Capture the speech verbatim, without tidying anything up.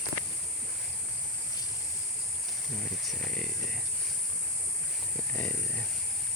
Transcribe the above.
আচ্ছা, এই যে এই যে।